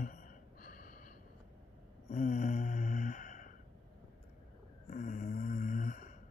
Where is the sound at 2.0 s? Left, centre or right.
Left.